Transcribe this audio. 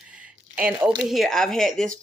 And over here, I've had this